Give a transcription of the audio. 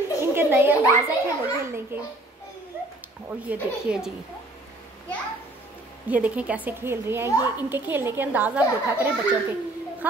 इनके नए अंदाज है खेलने खेलने के। और ये देखिए जी, ये देखें कैसे खेल रही हैं। ये इनके खेलने के अंदाज आप देखा करें बच्चों के।